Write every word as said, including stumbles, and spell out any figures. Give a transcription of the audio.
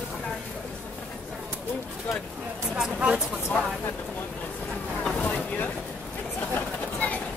Kurz vor zwei.